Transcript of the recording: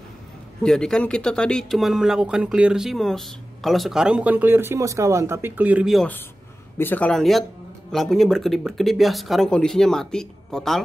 Jadi kan kita tadi cuman melakukan clear CMOS. Kalau sekarang bukan clear CMOS kawan, tapi clear BIOS. Bisa kalian lihat lampunya berkedip-berkedip ya. Sekarang kondisinya mati total.